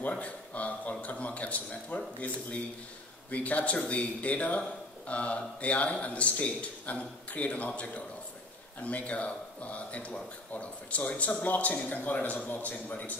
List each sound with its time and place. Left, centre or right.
0.2 s speech: left